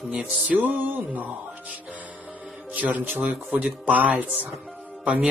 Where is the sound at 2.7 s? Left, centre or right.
Right.